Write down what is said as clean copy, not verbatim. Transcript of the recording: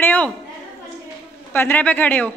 खड़े हो, 15 पे खड़े हो।